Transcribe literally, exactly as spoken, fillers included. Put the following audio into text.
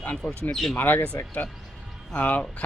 Unfortunately মারা গেছে একটা।